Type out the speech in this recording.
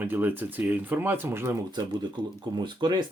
Ділитися цією інформацією, можливо, це буде комусь корисно.